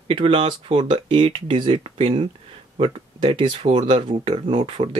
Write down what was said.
It will ask for the 8-digit PIN, but that is for the router, not for